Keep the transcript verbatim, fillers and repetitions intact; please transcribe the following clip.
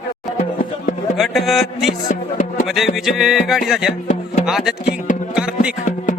गट तीस मध्ये विजय गाडी झाली आहे. आदत किंग कार्तिक.